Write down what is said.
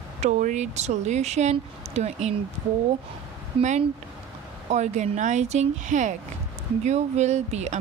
Storage solution to environment organizing hack. You will be